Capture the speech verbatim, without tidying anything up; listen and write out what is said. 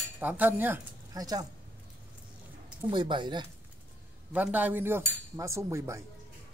Tám thân nhá, hai trăm. mười bảy này. Van Đai Uyên Ương, mã số mười bảy.